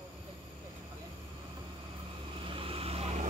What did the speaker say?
(no speech)